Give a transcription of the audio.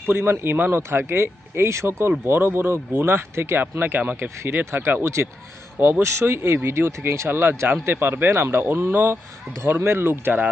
পরিমাণ ইমানও থাকে, এই সকল বড় বড় গুনাহ থেকে আপনাকে আমাকে ফিরে থাকা উচিত। অবশ্যই এই ভিডিও থেকে ইনশাআল্লাহ জানতে পারবেন আমরা অন্য ধর্মের লোক যারা।